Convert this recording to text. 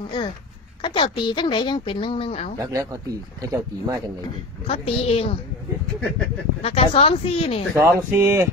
เออ เขาเจ้าตีจังใดยังเป็น 11 เอา จักแล้วเขาตี เขาเจ้าตีมาจังได๋ เขาตีเอง แล้วก็ 24 นี่ 24